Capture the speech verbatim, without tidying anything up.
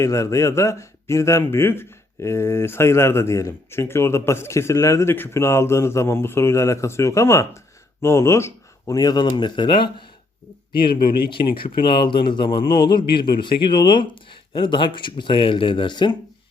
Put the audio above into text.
Sayılarda ya da birden büyük e, sayılarda diyelim. Çünkü orada basit kesirlerde de küpünü aldığınız zaman bu soruyla alakası yok ama ne olur? Onu yazalım mesela. bir bölü ikinin küpünü aldığınız zaman ne olur? bir bölü sekiz olur. Yani daha küçük bir sayı elde edersin.